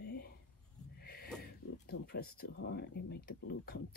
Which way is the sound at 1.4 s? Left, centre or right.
Left.